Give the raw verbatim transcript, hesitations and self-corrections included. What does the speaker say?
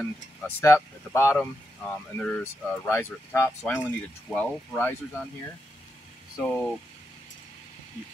A step at the bottom, um, and there's a riser at the top. So I only needed twelve risers on here. So you